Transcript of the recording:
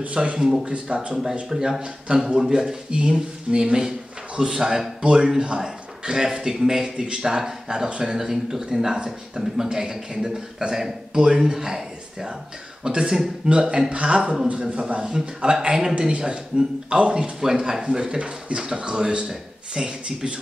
Mit solchen Muckis da zum Beispiel, ja, dann holen wir ihn, nämlich Cousin Bullenhai. Kräftig, mächtig, stark. Er hat auch so einen Ring durch die Nase, damit man gleich erkennt, dass er ein Bullenhai ist. Ja. Und das sind nur ein paar von unseren Verwandten, aber einem, den ich euch auch nicht vorenthalten möchte, ist der größte. 60 bis